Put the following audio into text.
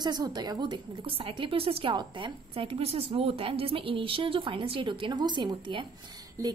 Process होता है वो देखने, देखो साइक्लिक प्रोसेस क्या होता है। साइक्लिक प्रोसेस वो होता है जिसमें इनिशियल जो फाइनल स्टेट होती है ना वो सेम होती है।